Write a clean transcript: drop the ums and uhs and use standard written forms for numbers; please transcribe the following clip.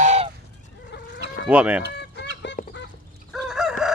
What, man?